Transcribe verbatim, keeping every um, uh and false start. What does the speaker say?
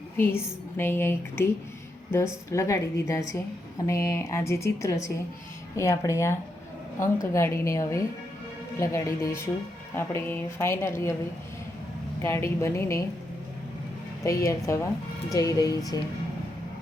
વીસ અને અહીંયા એકથી દસ લગાડી દીધા છે. અને આ જે ચિત્ર છે એ આપણે આ અંક ગાડીને હવે લગાડી દઈશું. આપણે ફાઇનલી હવે ગાડી બનીને તૈયાર થવા જઈ રહી છે.